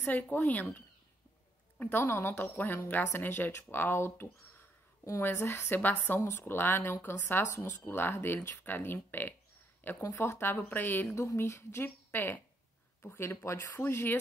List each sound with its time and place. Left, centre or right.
0.0 s speech: left
5.3 s speech: left
10.0 s speech: left
11.1 s a woman's voice: left